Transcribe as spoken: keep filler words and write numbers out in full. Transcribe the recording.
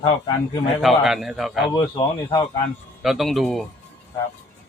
เท่ากันคือหมายความว่า ให้เท่ากันให้เท่ากัน เอาเบอร์สองนี่เท่ากัน เราต้องดู ครับ